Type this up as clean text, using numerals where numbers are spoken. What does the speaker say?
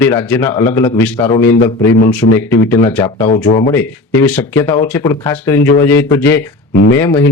રાજ્યના અલગ અલગ વિસ્તારોની અંદર પ્રી મોન્સૂન એક્ટિવિટીના ઝાપટાઓ જોવા મળે તેવી શક્યતાઓ છે. પણ ખાસ કરીને જોવા જઈએ તો જે મે મહિના